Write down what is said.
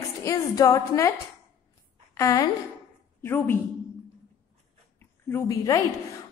Next is .NET and Ruby, right?